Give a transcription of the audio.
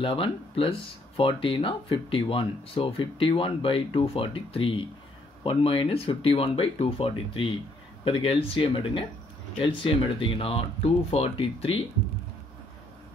11 plus 40னா 51. So 51 by 243. 1 minus 51 by 243. அதுக்கு LCM எடுங்க. LCM எடுத்தீங்கன்னா 243.